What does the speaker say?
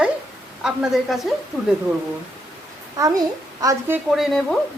আপনাদের কাছে তুলে ধরব। আমি আজকে করে নেব।